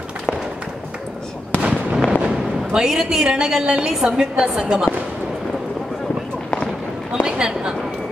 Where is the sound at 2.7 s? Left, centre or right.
Centre.